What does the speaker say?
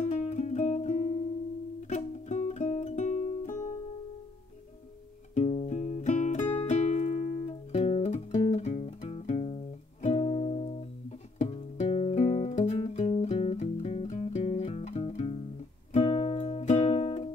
(no speech)